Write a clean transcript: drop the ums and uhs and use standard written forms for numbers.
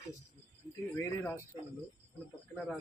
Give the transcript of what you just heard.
అంటే వేరే రాష్ట్రంలో మన పక్కన.